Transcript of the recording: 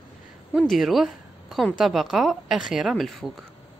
ونديروه comme طبقه أخيرة من الفوق.